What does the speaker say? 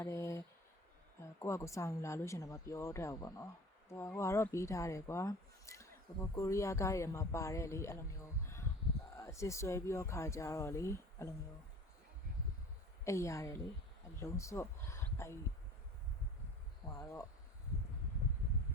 တယ်အဲကိုကကိုဆောင်ယူလာလို့ရှင်တော့မပြောတတ်ဘူးပေါ့နော်။သူကဟိုကတော့ပြီးထားတယ်ကွာ။ဟိုကိုရီးယားကားတွေမှာပါတယ်လေအဲ့လိုမျိုးအစ်ဆွဲပြီးတော့ခါကြတော့လေအဲ့လိုမျိုးအိပ်ရတယ်လေအလုံးစွပ်အဲ့ဟိုကတော့။